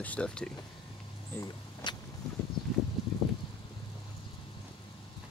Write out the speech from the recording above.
Stuff too. There you go.